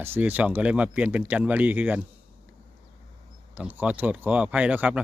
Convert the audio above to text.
ชื่อช่องก็เลยมาเปลี่ยนเป็นจันวารีคือกัน ต้องขอโทษขออภัยแล้วครับนะ